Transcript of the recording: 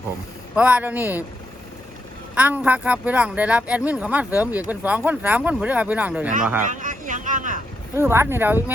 ผม เพราะว่าตอนนี้ อังคักครับพี่น้องได้รับแอดมินเข้ามาเสริมอีกเป็นสองคนสามคนผมครับพี่น้องเดี๋ยวนี้ แม่นบ่ครับ ยังอังอ่ะ ซื้อบัตรนี่เรา